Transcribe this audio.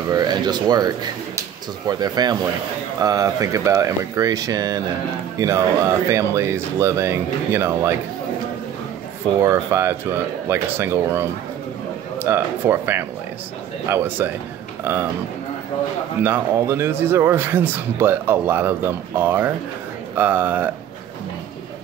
And just work to support their family. Think about immigration and, you know, families living, you know, like 4 or 5 to a single room. 4 families, I would say. Not all the Newsies are orphans, but a lot of them are.